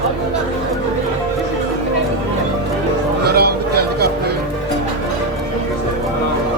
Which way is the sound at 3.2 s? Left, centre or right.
Right.